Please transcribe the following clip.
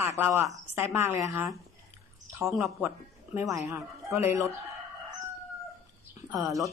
ากเราอะแซ่บมากเลยนะคะ ท้องเราปวดไม่ไหวค่ะ ก็เลยลด